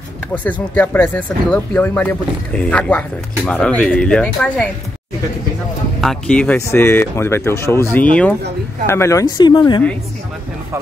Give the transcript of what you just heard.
Vocês vão ter a presença de Lampião e Maria Bonita. Eita, aguardem. Que maravilha. Vem com a gente. Aqui vai ser onde vai ter o showzinho. É melhor em cima mesmo. É em cima.